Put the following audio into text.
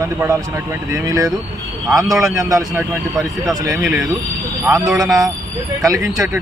ఇబ్బంది పడాల్సినటువంటిది ఏమీ లేదు. ఆందోళన చెందాల్సినటువంటి పరిస్థితి అసలు ఏమీ లేదు. ఆందోళన కలిగించేట.